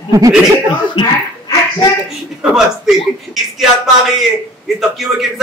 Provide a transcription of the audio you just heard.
मस्ती, इसकी आत्मा आ गई है, ये तकिए वकिए।